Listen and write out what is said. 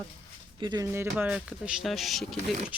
Ürünleri var arkadaşlar. Şu şekilde 3.